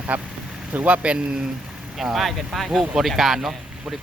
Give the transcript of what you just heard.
ครับ ถือว่าเป็น เปลี่ยนป้ายเปลี่ยนป้าย ผู้บริการเนาะบริ